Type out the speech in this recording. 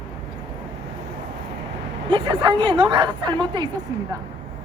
이 세상이 너무나도 잘못되어 있었습니다.